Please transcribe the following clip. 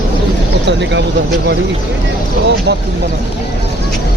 কোথায় গাবুদারদের বাড়ি, ও বাথরুম বানা।